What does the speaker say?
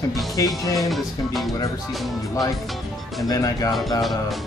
Can be Cajun, this can be whatever seasoning you like. And then I got about a